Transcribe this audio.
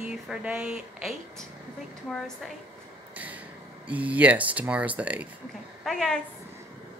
You for day 8. I think tomorrow's the 8th. Yes, tomorrow's the 8th. Okay. Bye, guys.